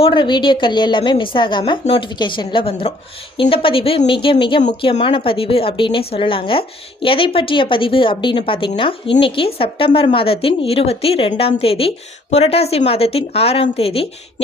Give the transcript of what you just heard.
போடுற வீடியோக்கள் எல்லாமே மிஸ் ஆகாமல் நோட்டிஃபிகேஷனில் வந்துடும். இந்த பதிவு மிக மிக முக்கியமான பதிவு அப்படின்னே சொல்லலாங்க. எதை பற்றிய பதிவு அப்படின்னு பார்த்தீங்கன்னா, இன்றைக்கி செப்டம்பர் மாதத்தின் 22ஆம் தேதி, புரட்டாசி மாதத்தின் 6ஆம் தேதி.